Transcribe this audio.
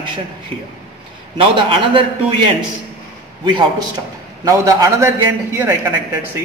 Here. Now the another two ends we have to start. Now the another end here I connected, see.